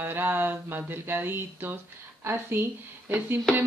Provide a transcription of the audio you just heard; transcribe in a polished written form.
Cuadrados, más delgaditos, así. Es simplemente.